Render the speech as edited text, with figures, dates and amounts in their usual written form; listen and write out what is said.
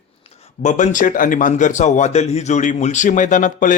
बबन शेठ आणि मानगरचा वादल ही जोडी मुलशी मैदानात पळेल.